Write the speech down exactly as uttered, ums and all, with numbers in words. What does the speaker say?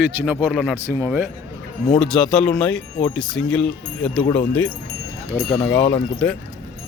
చిన్నపోర్ల నరసింహవే. మూడు జతలు ఉన్నాయి, ఒకటి సింగిల్ ఎద్దు కూడా ఉంది. ఎవరికైనా కావాలనుకుంటే.